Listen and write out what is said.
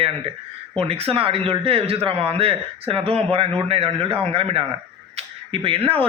இல்லையான்ட்டு. ஓ நிக்சனா அப்படின்னு சொல்லிட்டு விசித்ராமா வந்து சரி நான் தூங்க போகிறேன், குட் நைட் அப்படின்னு சொல்லிட்டு அவங்க கிளம்பிட்டாங்க. இப்போ என்ன ஒரு